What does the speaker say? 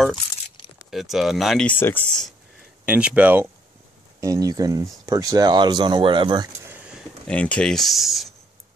It's a 96-inch belt, and you can purchase that at AutoZone or whatever in case.